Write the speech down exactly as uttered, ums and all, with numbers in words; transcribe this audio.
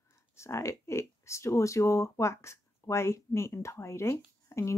So it stores your wax away neat and tidy, and you